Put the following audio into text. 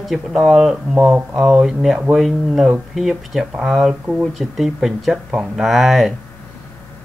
ជាផ្ដល់មកឲ្យអ្នកវិញនូវភាពភ្ញាក់ផ្អើលគួរជាទីពេញចិត្តផងដែរ។